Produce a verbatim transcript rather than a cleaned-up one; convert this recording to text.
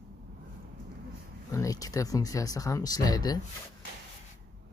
Mana ikkita funksiyasi ham ishlaydi.